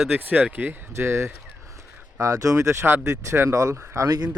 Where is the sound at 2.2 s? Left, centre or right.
Right.